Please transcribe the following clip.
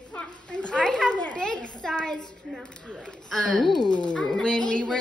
I have big sized Milky Ways. Ooh. When we were